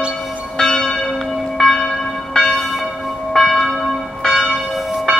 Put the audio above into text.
(no speech)